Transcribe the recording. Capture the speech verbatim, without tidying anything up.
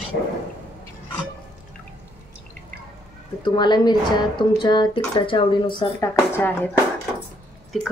तर तुम्हाला मिरच्या तुमच्या तिखटाच्या आवडीनुसार टाकायच्या आहेत. तिखट.